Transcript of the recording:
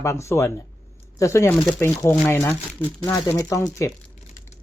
บางส่วนเนี่ยแต่ส่วนใหญ่มันจะเป็นโครงในนะ น่าจะไม่ต้องเก็บ